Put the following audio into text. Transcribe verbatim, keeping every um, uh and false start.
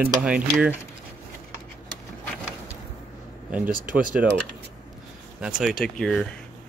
In behind here and just twist it out. That's how you take your